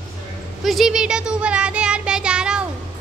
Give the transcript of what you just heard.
खुशी वीडियो तू बना दे यार, मैं जा रहा हूँ।